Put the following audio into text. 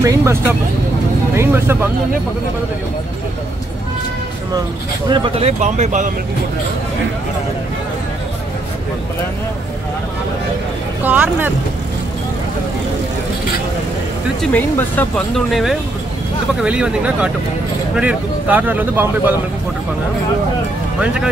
Main bus stop வந்தோடனே பக்கத்துலேயே பார்த்தா தெரியும். நம்ம முன்னாடி பார்த்தாலே பாம்பே பாதாம் இருக்குன்னு போட்டிருக்கோம். Corner. Trichy main bus stop வந்தோடனேவே இந்த பக்கம் வெளியே வந்தீங்கன்னா காட்டும், முன்னாடியே இருக்கும். கார்னர்ல வந்து பாம்பே பாதாம் இருக்குன்னு போட்டிருப்பாங்க. மஞ்சள்.